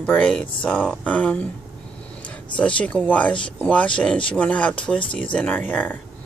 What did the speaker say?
Braids, so she can wash it, and she want to have twisties in her hair.